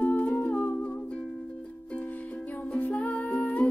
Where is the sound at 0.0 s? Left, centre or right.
Left.